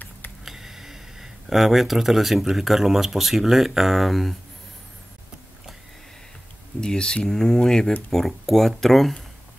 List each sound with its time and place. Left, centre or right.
0.5 s speech: centre
6.8 s speech: centre